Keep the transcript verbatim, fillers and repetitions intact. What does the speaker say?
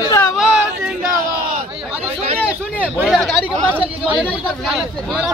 जिंदाबाद जिंदाबाद। सुनिए सुनिए भैया, गाड़ी के पास।